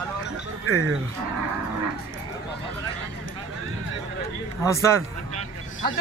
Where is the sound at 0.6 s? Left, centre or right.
Right.